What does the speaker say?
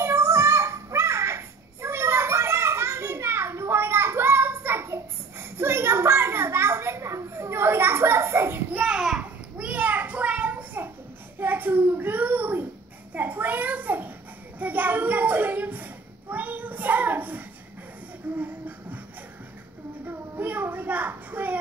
Rocks. Swing your partner round and round. You only got 12 seconds. Swing your partner round and round. You only got 12 seconds. Yeah, we are 12 seconds to do it. 12 seconds. Yeah, we got 12 seconds. We only got 12.